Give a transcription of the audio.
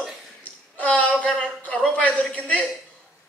ఒక రూపాయి దొరికింది.